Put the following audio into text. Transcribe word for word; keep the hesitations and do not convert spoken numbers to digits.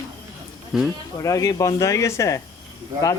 হুম। ওটা কি বন্ধ হয়ে গেছে?